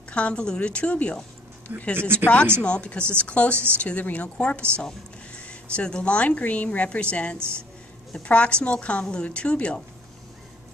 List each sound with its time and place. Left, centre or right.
0.1 s speech: left
2.0 s speech: right
2.6 s speech: left
7.3 s speech: right
8.2 s speech: left